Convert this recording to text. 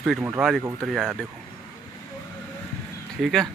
Speed मुड़ रहा है कबूतर ही आया देखो, ठीक है।